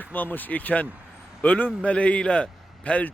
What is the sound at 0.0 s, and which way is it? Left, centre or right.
A man's voice, left.